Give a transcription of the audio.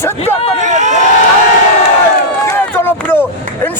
সিদ্ধান্ত নেন কে জনপ্রিয়।